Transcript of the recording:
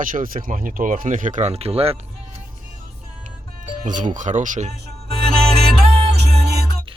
Бачили цих магнітолах, в них екран QLED. Звук хороший.